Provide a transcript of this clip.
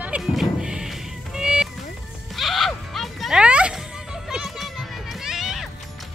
Ah!